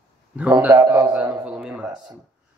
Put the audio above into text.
Não dá para usar no volume máximo.